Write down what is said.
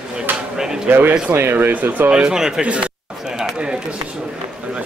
Like, ran into Yeah, we accidentally erased it. So I just wanted a picture. Saying hi. Yeah, kiss.